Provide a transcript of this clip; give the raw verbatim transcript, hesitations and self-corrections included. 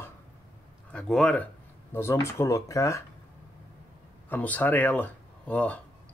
Agora nós vamos colocar a mussarela, ó.